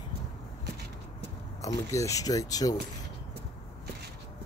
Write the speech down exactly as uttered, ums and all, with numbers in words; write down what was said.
I'm gonna get straight to it.